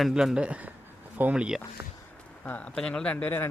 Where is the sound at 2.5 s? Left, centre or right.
Centre.